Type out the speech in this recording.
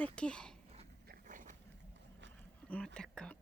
Такі. Отака.